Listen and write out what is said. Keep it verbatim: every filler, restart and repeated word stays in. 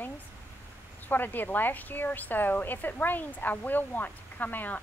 It's what I did last year, so if it rains, I will want to come out.